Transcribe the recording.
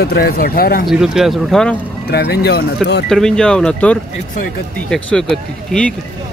318। 0318। 5369। 5369। 131। 131, ठीक है।